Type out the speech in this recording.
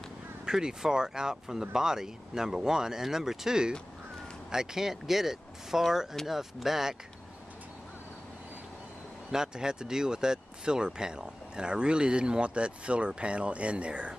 Pretty far out from the body, number one, and number two, I can't get it far enough back not to have to deal with that filler panel. And I really didn't want that filler panel in there.